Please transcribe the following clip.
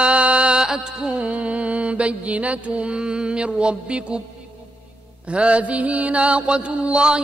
جاءتكم بينة من ربكم هذه ناقة الله.